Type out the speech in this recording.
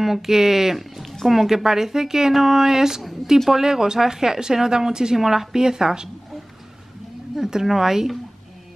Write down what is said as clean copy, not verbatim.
Como que parece que no es tipo Lego, ¿sabes? Que se nota muchísimo las piezas. El tren no va ahí.